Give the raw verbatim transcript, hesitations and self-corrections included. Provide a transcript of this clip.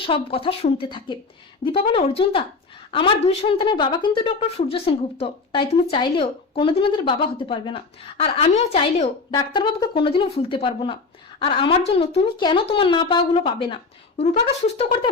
সব কথা শুনতে থাকে। দীপা বলে, অর্জুন দা, আমার দুই সন্তানের বাবা কিন্তু ডক্টর সূর্য সেনগুপ্ত, তাই তুমি চাইলেও কোনোদিন ওদের বাবা হতে পারবে না, আর আমিও চাইলেও ডাক্তারবাবুকে কোনোদিনও ভুলতে পারবো না। আর আমার জন্য তুমি কেন তোমার না পাওয়াগুলো পাবে না? রূপাকে সুস্থ করতে।